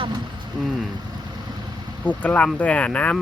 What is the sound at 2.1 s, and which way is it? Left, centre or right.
Speech, centre.